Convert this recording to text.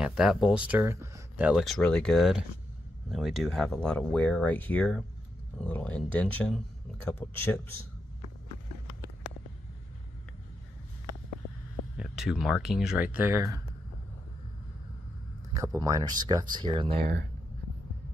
At that bolster, that looks really good. Now we do have a lot of wear right here, a little indentation, a couple chips. We have two markings right there, a couple minor scuffs here and there.